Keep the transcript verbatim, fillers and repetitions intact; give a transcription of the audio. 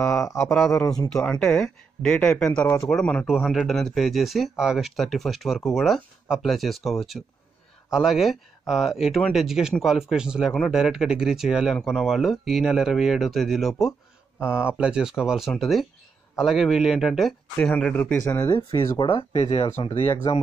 అపరాధ రుసుముతో, అంటే డేట్ అయిపోయిన తర్వాత కూడా మనం టూ హండ్రెడ్ అనేది పే చేసి August thirty first వరకు కూడా అప్లై చేసుకోవచ్చు. అలాగే ఎటువంటి ఎడ్యుకేషన్ క్వాలిఫికేషన్స్ లేకుండా డైరెక్ట్గా డిగ్రీ చేయాలి అనుకున్న వాళ్ళు ఈ నెల ఇరవై ఏడో తేదీలోపు అప్లై చేసుకోవాల్సి ఉంటుంది. అలాగే వీళ్ళు ఏంటంటే three hundred rupees అనేది ఫీజు కూడా పే చేయాల్సి ఉంటుంది. ఈ ఎగ్జామ్.